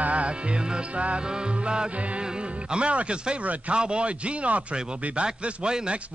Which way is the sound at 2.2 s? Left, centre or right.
Right.